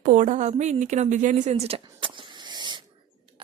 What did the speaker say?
போடாமல் இன்றைக்கி நான் பிரியாணி செஞ்சுட்டேன்.